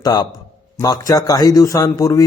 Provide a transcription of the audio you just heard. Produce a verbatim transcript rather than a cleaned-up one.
ताप. मागच्या काही दिवसांपूर्वी.